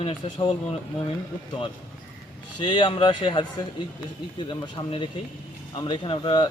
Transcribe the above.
সবল মুমিন উত্তম আর সেই আমরা সেই হাদিসের আমরা সামনে রেখেই আমরা এখানে আমরা।